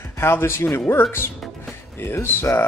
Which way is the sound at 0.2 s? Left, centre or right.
Left.